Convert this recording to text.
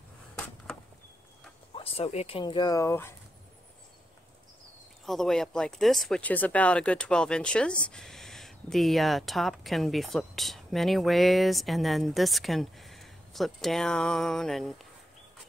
So it can go all the way up like this, which is about a good 12 inches. The top can be flipped many ways, and then this can flip down and